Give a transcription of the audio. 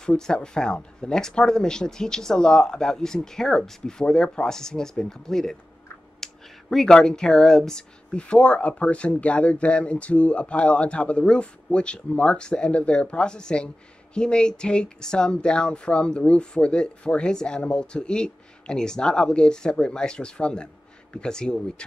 Fruits that were found. The next part of the Mishnah teaches a law about using carobs before their processing has been completed. Regarding carobs, before a person gathered them into a pile on top of the roof, which marks the end of their processing, he may take some down from the roof for his animal to eat, and he is not obligated to separate maestros from them, because he will return.